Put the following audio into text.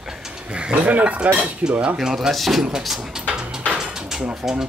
Das sind jetzt 30 Kilo, ja? Genau, 30 Kilo extra. Schön nach vorne.